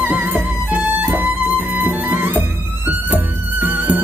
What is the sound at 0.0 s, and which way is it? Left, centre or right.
Music, right.